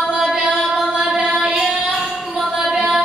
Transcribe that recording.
Молодая, молодая, молодая.